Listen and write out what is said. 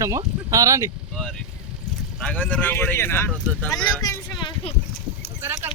రండి. రాఘవేంద్రరావు కూడా.